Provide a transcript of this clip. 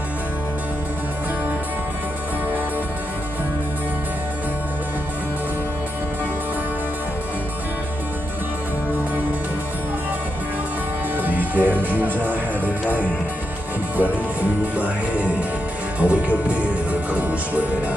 These damn dreams I have at night keep running through my head. I wake up in a cold sweat.